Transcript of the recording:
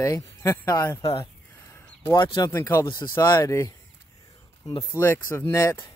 I've watched something called The Society on the flicks of net.